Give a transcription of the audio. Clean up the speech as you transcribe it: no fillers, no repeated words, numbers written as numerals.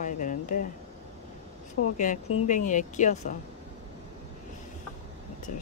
봐야 되는데 속에 궁뎅이에 끼어서 어쩔.